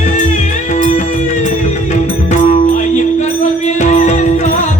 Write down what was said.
काय करवे.